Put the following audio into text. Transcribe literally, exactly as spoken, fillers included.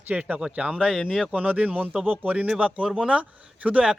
চেষ্টা করছে। আমরা এ নিয়ে কোনোদিন মন্তব্য করিনি বা করব না। শুধু এক।